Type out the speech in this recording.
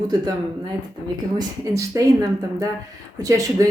Бути там, знаєте, там якимось Ейнштейном, там, да? Хоча щодо